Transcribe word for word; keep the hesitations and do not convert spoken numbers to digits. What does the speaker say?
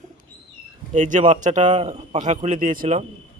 এই যে বাচ্চাটা পাখা খুলে দিয়েছিলাম।